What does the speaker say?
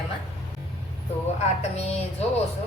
તો આ તમે જોવો છો.